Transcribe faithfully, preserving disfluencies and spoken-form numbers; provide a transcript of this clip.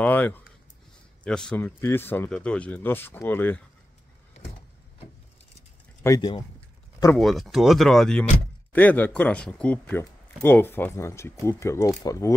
Jer su mi pisali da dođem do škole. Pa idemo prvo da to odradimo. Dedo je konačno kupio Golfa, znači kupio Golfa.